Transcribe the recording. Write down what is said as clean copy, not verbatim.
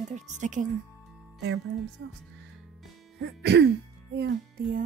They're sticking there by themselves. Yeah, the